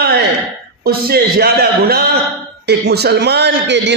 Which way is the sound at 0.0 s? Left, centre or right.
Right.